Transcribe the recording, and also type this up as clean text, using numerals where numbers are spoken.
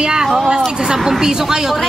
Tapos tigsa 10 piso kayo.